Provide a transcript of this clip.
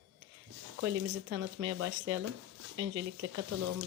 Kolimizi tanıtmaya başlayalım. Öncelikle kataloğumuzu